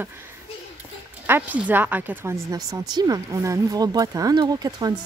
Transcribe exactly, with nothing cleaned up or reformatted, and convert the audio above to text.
À pizza à quatre-vingt-dix-neuf centimes. On a un ouvre-boîte à un euro quatre-vingt-dix-neuf.